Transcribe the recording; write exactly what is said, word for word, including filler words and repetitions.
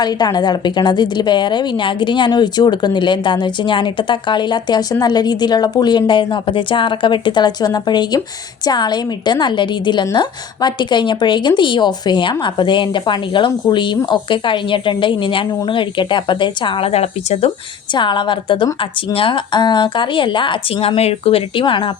തക്കാളിയിട്ടാണ് തിളപ്പിക്കണത്. ഇതിൽ വേറെ വിനാഗിരി ഞാൻ ഒഴിച്ചു കൊടുക്കുന്നില്ല. എന്താണെന്ന് വെച്ചാൽ ഞാനിട്ട തക്കാളിയിൽ അത്യാവശ്യം നല്ല രീതിയിലുള്ള പുളി ഉണ്ടായിരുന്നു. അപ്പോൾ അതേ ചാറൊക്കെ വെട്ടി തിളച്ച് വന്നപ്പോഴേക്കും ചാളയും ഇട്ട് നല്ല രീതിയിലൊന്ന് വറ്റിക്കഴിഞ്ഞപ്പോഴേക്കും തീ ഓഫ് ചെയ്യാം. അപ്പോൾ ദേ എന്റെ പണികളും കുളിയും ഒക്കെ കഴിഞ്ഞിട്ടുണ്ട്. ഇനി ഞാൻ ഊണ് കഴിക്കട്ടെ. അപ്പോൾ ദേ ചാള തിളപ്പിച്ചതും ചാള വറുത്തതും അച്ചിങ്ങ കറിയല്ല, അച്ചിങ്ങ മെഴുക്ക് പുരട്ടിയുമാണ്.